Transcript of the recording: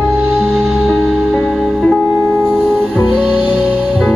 (no speech)